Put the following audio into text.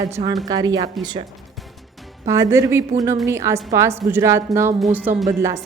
જાણકારી આપી છે. ભાદરવી પૂનમની આસપાસ ગુજરાતના મોસમ બદલાશે.